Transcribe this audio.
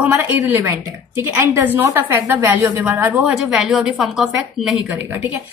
हमारा इरिलेवेंट है, ठीक है, and does not affect the value of the firm, और वो है जो value of the firm को अफेक्ट नहीं करेगा, ठीक है।